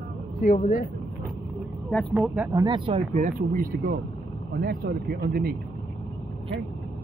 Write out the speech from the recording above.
See over there? That's on that side of the pier, that's where we used to go. On that side of the pier, underneath. Okay?